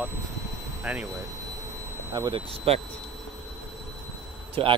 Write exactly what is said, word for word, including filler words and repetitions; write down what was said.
Anyway, I would expect to